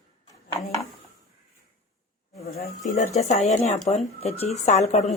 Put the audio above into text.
आणि हे बघा, पिलरच्या साहाय्याने आपण त्याची साल काढून.